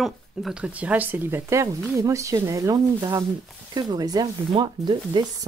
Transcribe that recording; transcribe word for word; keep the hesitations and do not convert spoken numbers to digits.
Votre tirage célibataire, vie émotionnelle, on y va. Que vous réserve le mois de décembre?